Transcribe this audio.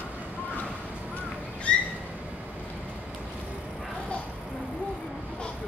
(no speech)